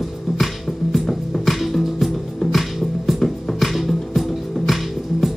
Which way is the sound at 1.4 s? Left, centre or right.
Centre.